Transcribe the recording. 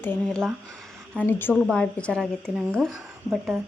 ಏನೂ ಇಲ್ಲ. ನಿಜವಾಗ್ಲೂ ಭಾಳ ಬೇಜಾರಾಗೈತಿ ನಂಗೆ. ಬಟ್.